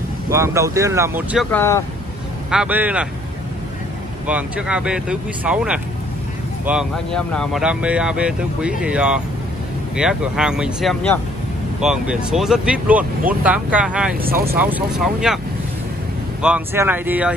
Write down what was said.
Vâng, đầu tiên là một chiếc AB này. Vâng, chiếc AB tứ quý 6 này. Vâng, anh em nào mà đam mê AB tứ quý thì ghé cửa hàng mình xem nhá. Vâng, biển số rất VIP luôn, 48K2 6666 nhá. Vâng, xe này thì